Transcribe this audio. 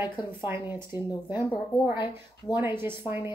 I could have financed in November, or one I just financed.